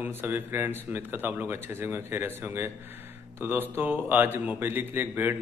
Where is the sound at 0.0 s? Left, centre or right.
Right.